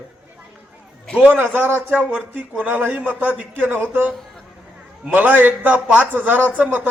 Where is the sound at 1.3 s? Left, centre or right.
Right.